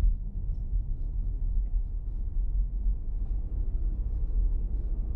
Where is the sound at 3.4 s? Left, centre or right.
Centre.